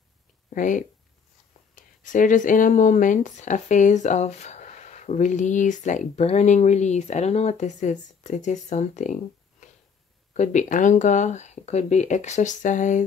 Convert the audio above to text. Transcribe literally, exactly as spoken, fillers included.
Right? So you're just in a moment, a phase of release, like burning release. I don't know what this is. It is something. Could be anger. It could be exercise.